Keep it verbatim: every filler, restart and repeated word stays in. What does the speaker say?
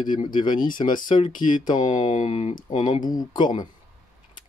Des, des vanilles, c'est ma seule qui est en, en embout corne.